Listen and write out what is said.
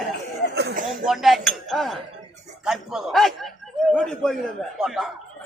உன் பொண்டாட்டி கற்பகம். வீட்டுக்கு போய்க்கிறாங்க. போட்டான்.